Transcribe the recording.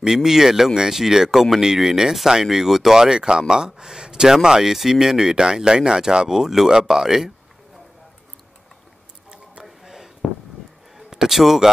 မိမိရဲ့လုပ်ငန်းရှိတဲ့ကုမ္ပဏီတွေနဲ့ဆိုင်တွေကိုသွားတဲ့အခါမှာကျန်းမာရေးစည်းမျဉ်းတွေအတိုင်းလိုက်နာကြဖို့လိုအပ်ပါတယ်။တချို့က